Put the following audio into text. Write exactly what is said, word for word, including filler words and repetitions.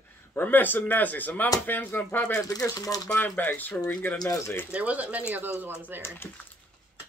We're missing Nessie, so Mama Fam's gonna probably have to get some more blind bags before we can get a Nessie. There wasn't many of those ones there.